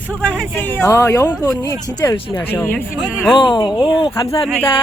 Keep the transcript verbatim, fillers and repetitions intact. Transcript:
수고하세요. 어, 영구 언니 진짜 열심히 하셔. 열심히. 어, 오, 감사합니다.